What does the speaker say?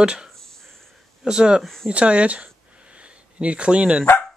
What's up? You tired? You need cleaning.